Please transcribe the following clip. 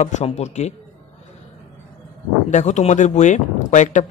সম্পর্কে। দেখো, তোমাদের বইয়ে কয়েকটা।